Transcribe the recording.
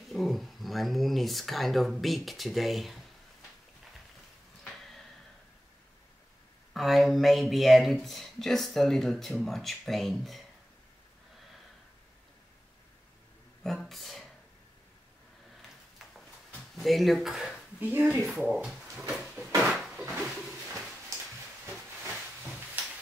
Ooh, my moon is kind of big today. I maybe added just a little too much paint, but they look beautiful.